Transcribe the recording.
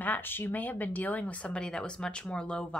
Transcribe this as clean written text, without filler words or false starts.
Match. You may have been dealing with somebody that was much more low